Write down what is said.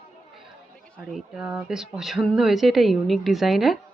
আর এইটা বেশ পছন্দ হয়েছে, এটা ইউনিক ডিজাইনের।